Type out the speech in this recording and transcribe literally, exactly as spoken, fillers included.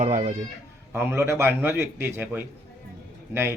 આવ્યા છે? હુમલો તો બહારનો જ વ્યક્તિ છે, કોઈ નહીં.